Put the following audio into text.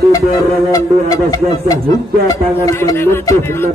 Dorongan di atasnya sehingga tangan menyentuh.